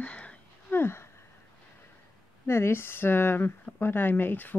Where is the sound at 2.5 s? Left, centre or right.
Left.